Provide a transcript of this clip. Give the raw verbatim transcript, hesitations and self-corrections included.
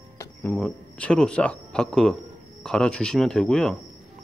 뭐 새로 싹 바크 갈아 주시면 되고요.